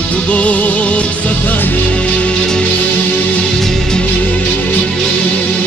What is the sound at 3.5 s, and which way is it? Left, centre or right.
Music, centre.